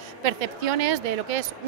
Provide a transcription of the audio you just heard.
Percepciones de lo que es.